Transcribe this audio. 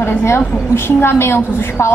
Por exemplo, os xingamentos, os palavrões.